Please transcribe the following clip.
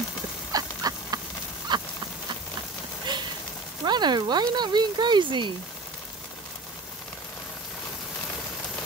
Rhino, why are you not being crazy?